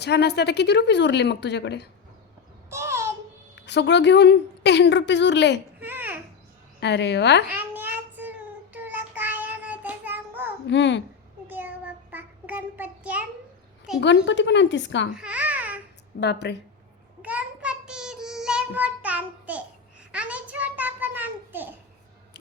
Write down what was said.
छान असते. आता किती रुपीज उरले मग तुझ्याकडे? सगळं घेऊन 10 रुपीज उरले. अरे वा. आणि अजून तुला काय आणायचं सांगू? देव बाप्पा, गणपती आणते. गणपती पण आणतीस का? हा. बापरे. गणपती लय मोठा आणते आणि छोटा पण आणते.